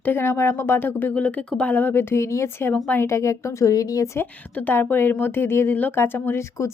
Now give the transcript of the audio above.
তো এখানে আমার আম্মু বাঁধাকপিগুলোকে খুব ভালোভাবে ধুয়ে নিয়েছে এবং পানিটাকে একদম ঝরিয়ে নিয়েছে। তো তারপর এর মধ্যে দিয়ে দিল কাঁচামরিচ কুচি।